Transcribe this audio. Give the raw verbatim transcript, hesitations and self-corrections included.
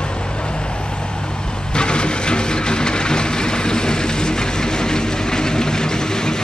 (no speech)